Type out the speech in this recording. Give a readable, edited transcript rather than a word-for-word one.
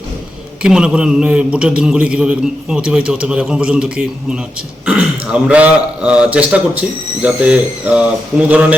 কি মনে করেন, ভোটের দিনগুলি কিভাবে অতিবাহিত হতে পারে, এখন পর্যন্ত কি মনে হচ্ছে? আমরা চেষ্টা করছি যাতে কোনো ধরনের।